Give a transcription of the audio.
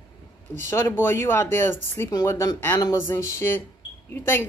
Shorty boy, you out there sleeping with them animals and shit. You think